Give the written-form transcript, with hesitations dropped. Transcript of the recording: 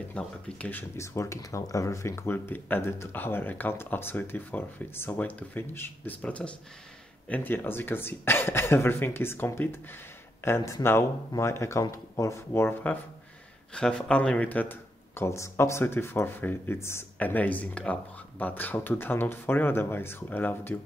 Right now application is working, now everything will be added to our account absolutely for free. So wait to finish this process. And yeah, as you can see, everything is complete. And now my account of Warpath have unlimited calls absolutely for free. It's amazing app, but how to download for your device who allowed you.